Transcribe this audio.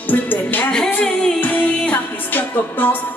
With that attitude, cocky stuck up boss.